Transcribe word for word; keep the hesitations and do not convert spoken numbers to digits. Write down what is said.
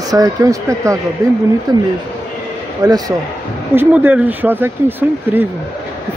Saia aqui é um espetáculo, bem bonita mesmo. Olha só. Os modelos de shorts aqui são incríveis.